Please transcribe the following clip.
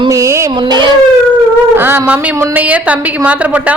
Mummy முன்னையே தம்பிக்கு மாத்திரை போட்டாங்க.